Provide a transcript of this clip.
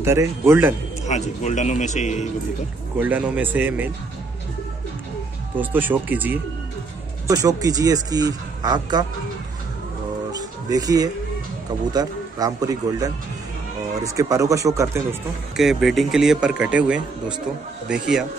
कबूतर है गोल्डन। हाँ जी, गोल्डनों में से यही कबूतर, गोल्डनों में से मेल। दोस्तों शौक कीजिए, तो शौक कीजिए इसकी आँख का, और देखिए कबूतर रामपुरी गोल्डन। और इसके परों का शौक करते हैं दोस्तों, के ब्रीडिंग के लिए पर कटे हुए हैं दोस्तों, देखिए आप।